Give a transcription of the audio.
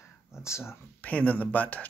That's a pain in the butt.